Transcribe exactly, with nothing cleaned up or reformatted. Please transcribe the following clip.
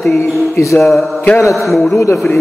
إذا كانت موجودة في.